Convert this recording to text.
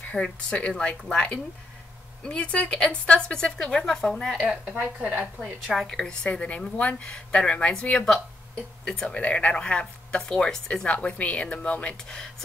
Heard certain like Latin music and stuff specifically. Where's my phone at? If I could, I'd play a track or say the name of one that it reminds me of, but it's over there and I don't have, the force is not with me in the moment. So.